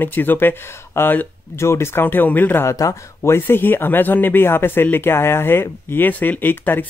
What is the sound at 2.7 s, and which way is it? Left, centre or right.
Speech, left.